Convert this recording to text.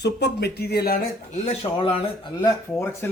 Super material ആണ്, നല്ല ഷോളാണ്, നല്ല 4XL.